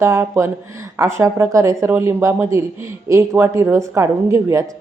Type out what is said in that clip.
आपण अशा प्रकारे सर्व लिंबामधील एक वाटी रस काढून घेऊयात.